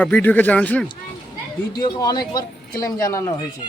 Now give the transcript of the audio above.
বিডিওকে জানাচ্ছিলেন? বিডিওকে অনেকবার ক্লেম জানানো হয়েছে।